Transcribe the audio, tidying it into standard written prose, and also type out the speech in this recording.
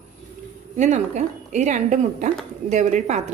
ഇനി നമുക്ക് ഈ 2 മുട്ട ഇതേപോലെ ഒരു പാത്രത്തിൽ